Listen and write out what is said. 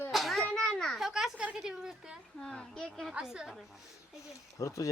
ना ना. हो, का असं कर किती? असं. ऋतुजा.